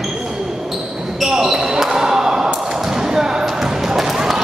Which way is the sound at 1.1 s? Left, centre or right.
Centre.